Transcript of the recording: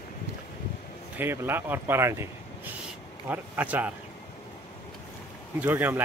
थेपला और पराठे और अचार जो कि हम।